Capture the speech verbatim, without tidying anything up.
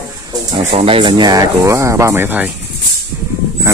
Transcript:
À, còn đây là nhà của ba mẹ thầy.